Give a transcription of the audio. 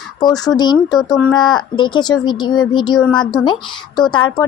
পরশু দিন, তো তোমরা দেখেছো ভিডিওর মাধ্যমে। তো তারপর।